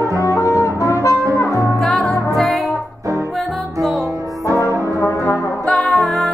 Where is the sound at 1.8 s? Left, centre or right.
Centre.